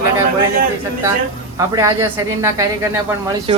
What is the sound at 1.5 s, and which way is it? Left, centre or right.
A woman's voice, centre.